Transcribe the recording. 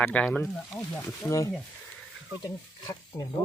ดไกมัน เอาเหี่ย ไง ก็จังคักเนี่ย